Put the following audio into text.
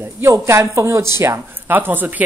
又干，风又强，然后同时偏。